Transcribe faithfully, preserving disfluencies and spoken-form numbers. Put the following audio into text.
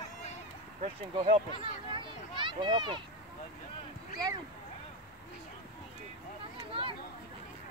Christian, go help him. Go help him. Devin.